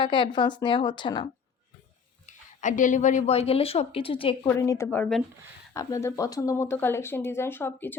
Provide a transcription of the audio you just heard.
টাকা অ্যাডভান্স নেওয়া হচ্ছে না। আর ডেলিভারি বয় গেলে সব কিছু চেক করে নিতে পারবেন। আপনাদের পছন্দ মতো কালেকশন, ডিজাইন সব কিছু।